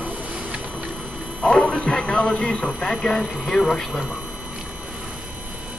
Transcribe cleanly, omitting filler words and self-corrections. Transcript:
All this technology so fat guys can hear Rush Limbaugh.